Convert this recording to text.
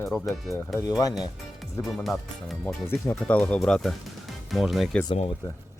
Роблять гравіювання з любими надписами. Можна з їхнього каталогу обрати, можна якесь замовити.